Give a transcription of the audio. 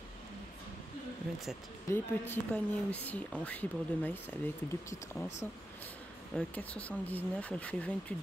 27. Les petits paniers aussi en fibre de maïs avec deux petites anses. 4,79, elle fait 28.